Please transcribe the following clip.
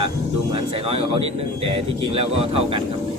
ดูเหมือนใส่น้อยกว่าเขานิดนึงแต่ที่จริงแล้วก็เท่ากันครับ